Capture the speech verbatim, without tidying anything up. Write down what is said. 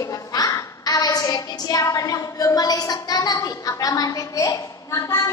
કહેવામાં આવે છે, કે જે આપણને ઉપયોગમાં લઈ શકતા નથી, આપણા માટે તે નકામી.